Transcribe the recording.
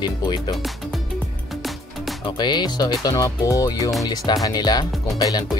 Din po ito. Okay, so ito naman po yung listahan nila kung kailan po.